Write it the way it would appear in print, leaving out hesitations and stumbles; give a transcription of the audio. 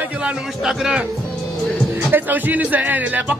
Segue lá no Instagram. Esse é o Gini ZN, leva.